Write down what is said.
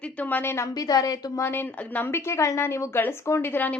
ತುಂಬಾನೇ ನಂಬಿದ್ದಾರೆ, ತುಂಬಾನೇ ನಂಬಿಕೆಗಳನ್ನ ನೀವು ಗಳಿಸ್ಕೊಂಡಿದ್ದೀರಾ.